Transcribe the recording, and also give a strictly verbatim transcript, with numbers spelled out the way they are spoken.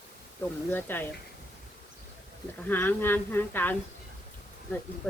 ต้มเรือใจ แล้วก็หางานหาการ เออ